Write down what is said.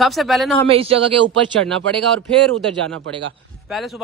सबसे पहले ना हमें इस जगह के ऊपर चढ़ना पड़ेगा और फिर उधर जाना पड़ेगा। पहले सुबह।